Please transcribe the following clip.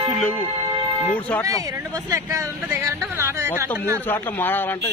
లేవు, 3 చోట్ల. రెండు బస్సులు ఎక్కాలంటే దిగాలంటే మళ్ళీ ఆటో. మొత్తం 3 చోట్ల మారాలంటే.